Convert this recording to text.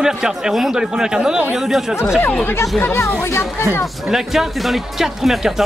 Première carte, elle remonte dans les premières cartes. Non, non, regarde bien, tu vas te sentir con dans quelques secondes. On regarde très bien, on regarde très bien. La carte est dans les 4 premières cartes.